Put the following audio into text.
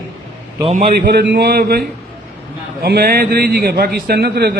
તો અમારી ફરજ ન આવે ભાઈ? અમે અહીંયા જ રહી જઈએ કે પાકિસ્તાન નથી રહેતા.